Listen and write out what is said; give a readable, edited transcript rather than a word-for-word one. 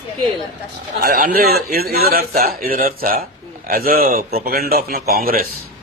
ಕೇಳಿಲ್ಲ. ಅಂದ್ರೆ ಇದರ ಅರ್ಥ as a propaganda of ನ ಕಾಂಗ್ರೆಸ್.